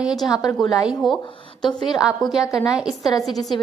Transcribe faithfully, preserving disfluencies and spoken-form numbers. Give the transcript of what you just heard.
जहाँ पर गोलाई हो तो फिर आपको क्या करना है, इस तरह से जैसे।